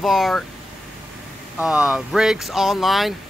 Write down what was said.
Our rigs online.